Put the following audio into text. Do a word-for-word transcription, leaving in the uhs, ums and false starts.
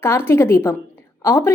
Karthika Deepam. Operation.